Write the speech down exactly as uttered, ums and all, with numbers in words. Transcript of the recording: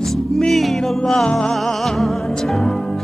Mean a lot.